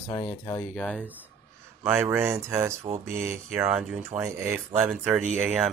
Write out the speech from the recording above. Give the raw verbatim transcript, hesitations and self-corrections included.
Something to tell you guys. My written test will be here on June twenty-eighth, eleven thirty A M.